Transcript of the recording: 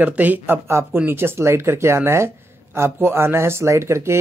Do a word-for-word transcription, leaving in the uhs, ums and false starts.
करते ही अब आपको नीचे स्लाइड करके आना है, आपको आना है स्लाइड करके।